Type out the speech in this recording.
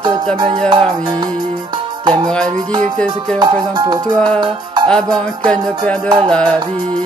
Ta meilleure amie. T'aimerais lui dire que ce qu'elle représente pour toi avant qu'elle ne perde la vie.